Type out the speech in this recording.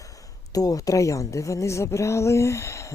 То троянди вони забрали.